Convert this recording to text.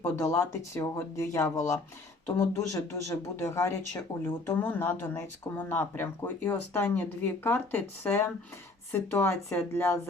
Подолати цього диявола. Тому дуже-дуже буде гаряче у лютому на Донецькому напрямку. І останні дві карти – це ситуація для